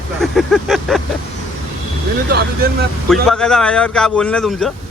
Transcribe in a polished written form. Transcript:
मैंने तो अभी देर में. पुष्पा कसा, माझ्यावर काय बोलणं तुमचं?